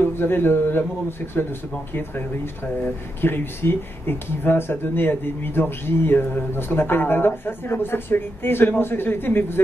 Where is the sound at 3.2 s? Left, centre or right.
Left.